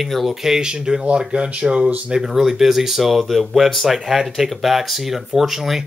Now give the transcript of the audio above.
Their location, doing a lot of gun shows, and they've been really busy, so the website had to take a back seat, unfortunately.